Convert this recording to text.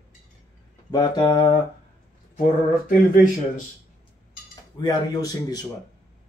But for televisions, we are using this one.